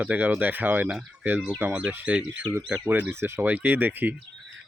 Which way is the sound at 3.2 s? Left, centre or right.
Right.